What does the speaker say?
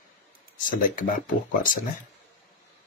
Select ក្បាលពោះគាត់សិនណា។